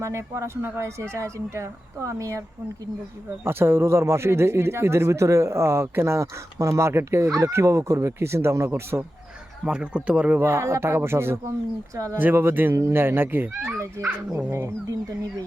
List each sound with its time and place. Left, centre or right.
0.0 s speech: right
3.4 s speech: right
9.6 s speech: centre
10.4 s speech: right